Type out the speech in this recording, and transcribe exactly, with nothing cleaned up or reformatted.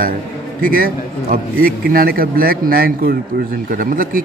है, ठीक है। अब एक किनारे का ब्लैक नाइन को रिप्रेजेंट कर रहा है, मतलब कि।